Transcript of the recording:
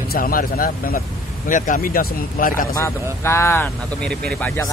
Salma di sana benar melihat kami dan langsung melari ke atas. Salma atau bukan? Atau mirip-mirip aja kan?